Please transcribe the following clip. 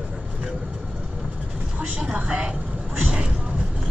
Prochain arrêt, Bouchet.